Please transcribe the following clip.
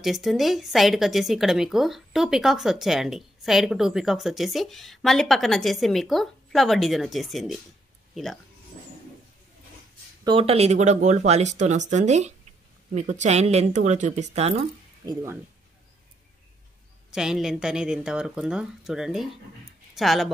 వచ్చేస్తుంది. సైడ్కి వచ్చేసి ఇక్కడ మీకు 2 పికాక్స్ వచ్చాయండి. సైడ్కు 2 పికాక్స్ వచ్చేసి మళ్ళీ పక్కన వచ్చేసి మీకు ఫ్లవర్ డిజైన్ వచ్చేసింది. ఇలా టోటల్ ఇది కూడా గోల్డ్ పాలిష్తో వస్తుంది. మీకు చైన్ లెంత్ కూడా చూపిస్తాను. ఇదిగోండి, చైన్ లెంత్ అనేది ఎంతవరకు ఉందో చూడండి, చాలా.